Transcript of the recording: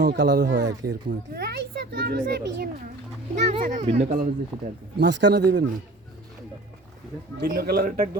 কালারের হয় আর কি, এরকম আর কি। ভিন্ন কালারের যে সেটা আর কি। মাঝখানে দিবেন না? ভিন্ন কালারেরটা একদম।